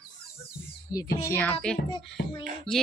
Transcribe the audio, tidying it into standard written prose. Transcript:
ये देखिए यहाँ पे ये।